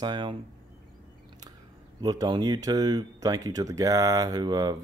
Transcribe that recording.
Sound. Looked on YouTube. Thank you to the guy who